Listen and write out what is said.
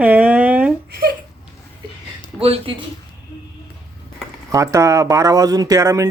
बोलती ती. आता 12 वाजून 13 मिनिट.